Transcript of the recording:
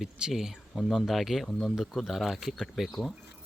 ಬಿಚ್ಚಿ ಒಂದೊಂದಾಗಿ ಒಂದೊಂದಕ್ಕೂ ದಾರ ಹಾಕಿ ಕಟ್ಟಬೇಕು.